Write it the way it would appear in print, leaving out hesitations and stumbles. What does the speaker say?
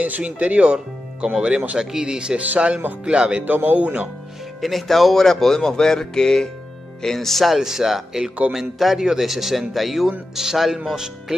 En su interior, como veremos aquí, dice Salmos Clave, tomo 1. En esta obra podemos ver que ensalza el comentario de 61 salmos.